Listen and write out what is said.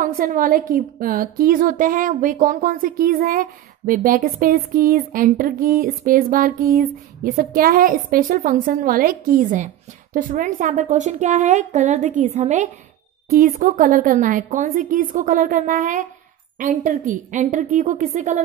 Function वाले keys होते हैं। वे कौन कौन से कीज हैं? वे back space keys, enter key, space bar keys, ये सब क्या है? स्पेशल फंक्शन वाले कीज हैं। तो स्टूडेंट्स यहाँ पर क्वेश्चन क्या है? Colour the keys. हमें कीज को कलर करना है। कौन से कीज को कलर करना है? एंटर की। एंटर की को किससे कलर